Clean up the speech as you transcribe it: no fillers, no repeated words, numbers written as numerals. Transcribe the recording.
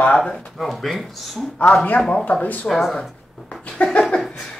Não, bem su. Ah, minha mão tá bem suada. Exato.